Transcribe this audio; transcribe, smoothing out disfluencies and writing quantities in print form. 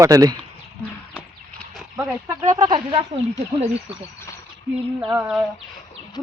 वाटायले. बघा, सगळ्या प्रकारचे जास्वंदीचे फुलं दिसतात. ही.